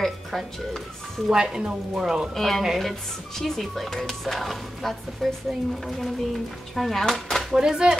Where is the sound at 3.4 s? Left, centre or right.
Centre.